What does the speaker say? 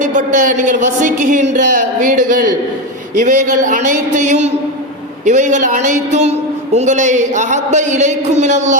அப்படிப்பட்ட நீங்கள் வசிக்குகின்ற வீடுகள், இவைகள் அனைத்தும் உங்களை அஹப்ப இலைக்கும் மினல்லாஹ்.